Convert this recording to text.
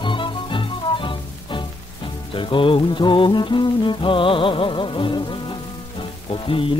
즐거운 청춘이다. 꽃피는.